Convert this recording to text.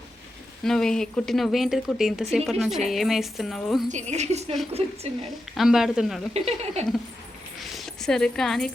నువ్వే కుట్టి, నువ్వేంటిది కుట్టి, ఇంతసేపటి నుంచి ఏమేస్తున్నావు? చిన్ని కృష్ణుడు కూర్చున్నాడు. అంబాడుతున్నాడు. సరే కానీ.